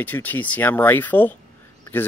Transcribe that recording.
TCM rifle because